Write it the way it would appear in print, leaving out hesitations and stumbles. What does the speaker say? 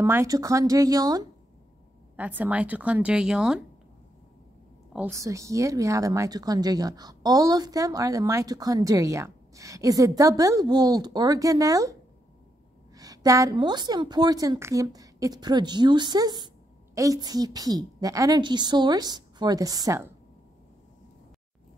Mitochondrion, that's a mitochondrion. Also here we have a mitochondrion. All of them are the mitochondria. Is a double-walled organelle that most importantly, it produces ATP, the energy source for the cell.